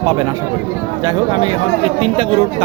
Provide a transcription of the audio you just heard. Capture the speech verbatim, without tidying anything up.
পাবেন আশা করি। যাই হোক, আমি এখন এই তিনটা গরুর।